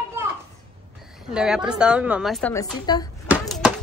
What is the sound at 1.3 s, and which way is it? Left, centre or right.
A woman's voice, centre.